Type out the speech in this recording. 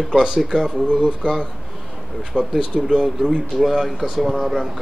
Klasika v uvozovkách, špatný vstup do druhé půle a inkasovaná branka.